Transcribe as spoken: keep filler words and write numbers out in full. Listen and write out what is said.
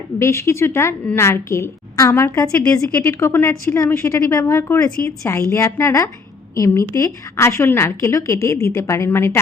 বেশ কিছুটা নারকেল। আমার কাছে ডেসিকেটেড কোকোনাট ছিল, আমি সেটারই ব্যবহার করেছি। চাইলে আপনারা এমনিতে আসল নারকেলও কেটে দিতে পারেন, মানে।